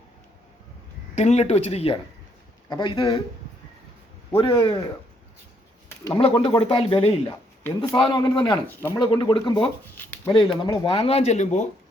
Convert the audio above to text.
ടിന്നിലിട്ട് വെച്ചിരിക്കുകയാണ്. അപ്പോൾ ഇത് ഒരു നമ്മളെ കൊണ്ട് കൊടുത്താൽ വിലയില്ല. എന്ത് സാധനം അങ്ങനെ തന്നെയാണ്. നമ്മൾ കൊണ്ട് കൊടുക്കുമ്പോൾ വിലയില്ല, നമ്മൾ വാങ്ങാൻ ചെല്ലുമ്പോൾ.